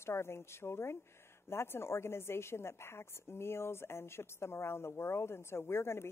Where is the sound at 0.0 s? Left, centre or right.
Left.